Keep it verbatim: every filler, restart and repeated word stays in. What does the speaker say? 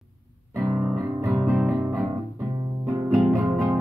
(no speech)